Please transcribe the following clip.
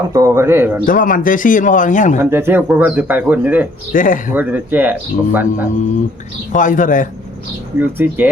องตัวไปเด้ แต่ว่ามันใจซีนมาพอแห้ง มันจะเที่ยวกูก็จะไปพุ่นอยู่เด้ เด้ กูก็จะไปแก้ผมฟันไป พ่ออายุเท่าไหร่ อยู่ที่เจ